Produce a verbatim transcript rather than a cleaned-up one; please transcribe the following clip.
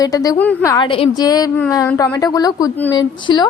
এটা দেখুন, আর যে টমেটোগুলো ছিল।